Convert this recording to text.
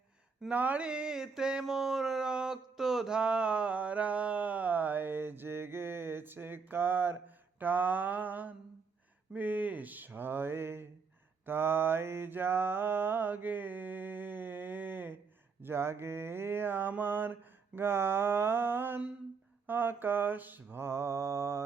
নাড়িতে মোর রক্ত ধারায় জেগেছে কার টান, বিস্ময়ে তাই জাগে জাগে আমার গান আকাশ ভরা।